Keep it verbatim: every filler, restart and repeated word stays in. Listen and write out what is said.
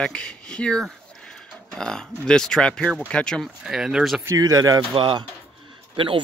Back here, uh, this trap here will catch them, and there's a few that have uh, been over.